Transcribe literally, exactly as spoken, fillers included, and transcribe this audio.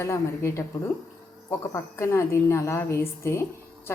అలా మరిగేటప్పుడు ఒక పక్కన దీన్ని అలా వేస్తే.